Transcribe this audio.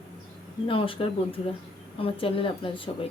নমস্কার বন্ধুরা, আমার চ্যানেলে আপনাদের সবাই।